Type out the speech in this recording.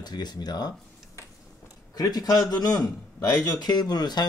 드리겠습니다. 그래픽카드는 riser 케이블을 사용.